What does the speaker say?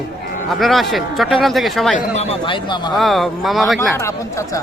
আপনারা আসেন চট্টগ্রাম থেকে সবাই? মামা, ভাই, মামা। ও, মামা ভাগনা। আপন চাচা।